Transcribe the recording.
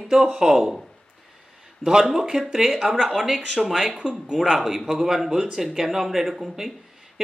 হও। ধর্মক্ষেত্রে আমরা অনেক সময় খুব গোঁড়া হই। ভগবান বলছেন কেন আমরা এরকম হই?